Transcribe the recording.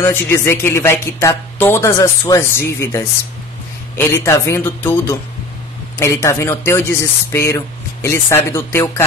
Te dizer que Ele vai quitar todas as suas dívidas. Ele está vendo tudo. Ele está vendo o teu desespero. Ele sabe do teu